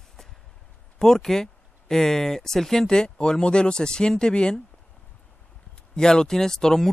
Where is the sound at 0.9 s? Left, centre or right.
Centre.